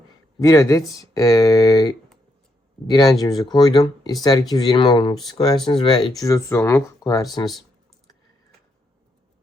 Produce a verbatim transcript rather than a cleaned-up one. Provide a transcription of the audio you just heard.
Bir adet ee, direncimizi koydum. İster iki yüz yirmi ohmluk koyarsınız veya üç yüz otuz ohmluk koyarsınız.